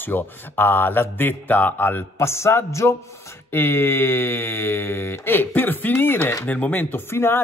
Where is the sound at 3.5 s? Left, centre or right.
Left.